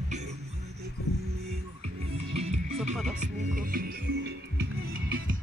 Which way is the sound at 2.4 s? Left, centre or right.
Centre.